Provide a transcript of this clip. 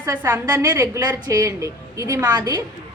అందరినీ రెగ్యులర్ చేయండి. ఇది మాది.